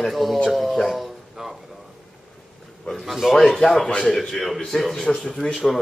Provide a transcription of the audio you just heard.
E comincia a picchiare. No, però. Sì, poi è chiaro che se ti sostituiscono.